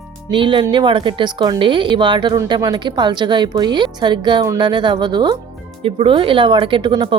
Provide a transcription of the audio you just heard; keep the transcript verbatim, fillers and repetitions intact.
నీళ్ళన్నీ వడకెట్టేసుకోండి. ఈ వాటర్ ఉంటే మనకి పలచగా అయిపోయి సరిగ్గా ఉండనేది అవ్వదు. ఇప్పుడు ఇలా వడకెట్టుకున్న.